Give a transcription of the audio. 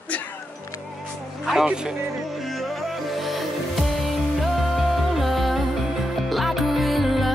I can fit it. Ain't no love like a real love.